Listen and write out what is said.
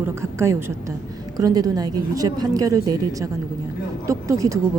가까이 오셨다. 그런데도 나에게 유죄 판결을 내릴 자가 누구냐. 똑똑히 두고.